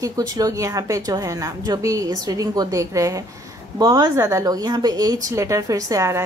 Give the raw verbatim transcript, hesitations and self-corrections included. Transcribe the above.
कि कुछ लोग यहाँ पे जो है ना, जो भी इस रीडिंग को देख रहे हैं, बहुत ज़्यादा लोग यहाँ पे एच लेटर फिर से आ रहा है।